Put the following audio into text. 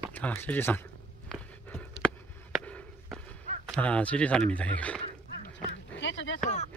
자, 지리산. 자, 지리산입니다, 여기가. 됐어, 됐어.